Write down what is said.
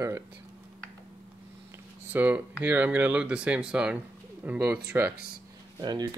Alright, so here I'm gonna load the same song in both tracks, and you